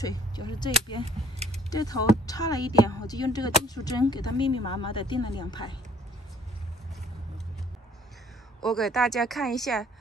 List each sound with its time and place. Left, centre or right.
0.0 s speech: centre
1.0 s a sound: right
1.7 s speech: centre
8.6 s speech: centre